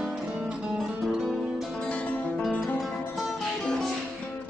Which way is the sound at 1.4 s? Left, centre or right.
Centre.